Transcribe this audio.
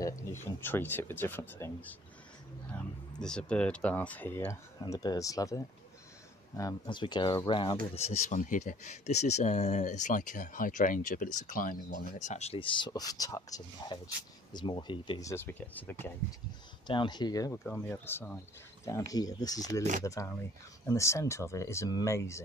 You can treat it with different things. There's a bird bath here, and the birds love it. As we go around, oh, there's this one here. This is it's like a hydrangea, but it's a climbing one, and it's actually sort of tucked in the hedge. There's more hebes as we get to the gate. Down here, we'll go on the other side. Down here, this is Lily of the Valley, and the scent of it is amazing.